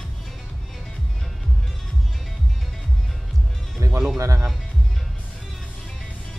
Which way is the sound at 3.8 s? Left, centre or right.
Right.